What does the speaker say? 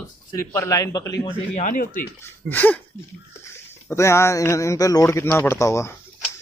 Sleeper line buckling हो जाएगी, यहाँ नहीं होती। तो यहाँ इन पे लोड कितना पड़ता होगा।